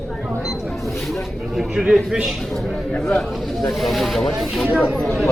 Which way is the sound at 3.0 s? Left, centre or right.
Centre.